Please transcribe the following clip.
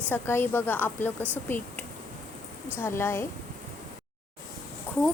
सकाळी बघा आपलं कसं पीठ झालं आहे. खूप.